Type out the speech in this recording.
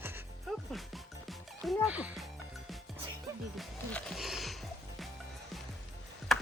ಇಲ್ಲಿ ಹಾಕು.